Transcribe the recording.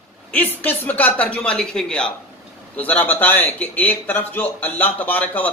इस किस्म का तर्जुमा लिखेंगे आप तो जरा बताएं कि एक तरफ जो अल्लाह तबारक व।